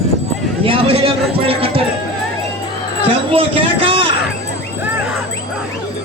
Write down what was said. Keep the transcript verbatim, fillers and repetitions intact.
యాభై వేల రూపాయల కట్టలు. కెవ్వు కేక.